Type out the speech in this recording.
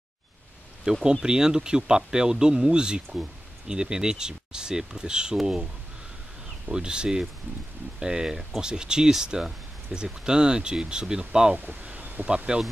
Eu compreendo que o papel do músico, independente de ser professor ou de ser concertista, executante, de subir no palco, o papel